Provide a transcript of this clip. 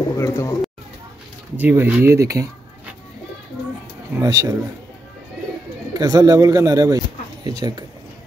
पकड़ता हूँ जी भाई। ये देखें माशाल्लाह कैसा लेवल का नर है भाई, ये चेक।